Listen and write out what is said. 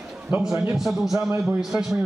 Dobrze, nie przedłużamy, bo jesteśmy już.